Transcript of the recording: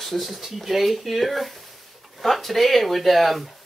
This is TJ here. Thought today I would